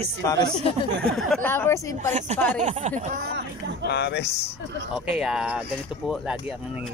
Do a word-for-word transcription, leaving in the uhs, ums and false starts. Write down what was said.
Paris. Lovers in Paris, Paris. Paris. Okay, ah, ganito po lagi ang.